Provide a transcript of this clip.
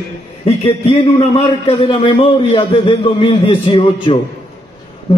Y que tiene una marca de la memoria desde el 2018.